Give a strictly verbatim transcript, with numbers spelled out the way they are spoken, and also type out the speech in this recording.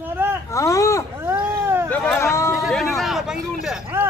ஆ. எனக்கு அதுல பங்கு உண்டு.